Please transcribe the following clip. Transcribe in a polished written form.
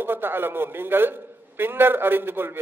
தஅலமூன், நீங்கள் பின்னர் அறிந்து கொள்வீர்கள்.